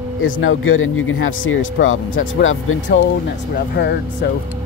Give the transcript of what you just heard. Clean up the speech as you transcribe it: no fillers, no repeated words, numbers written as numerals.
is no good and you can have serious problems. That's what I've been told and that's what I've heard. So